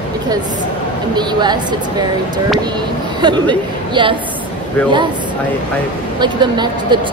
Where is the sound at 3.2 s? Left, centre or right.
Centre.